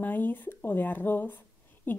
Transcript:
Maíz o de arroz y.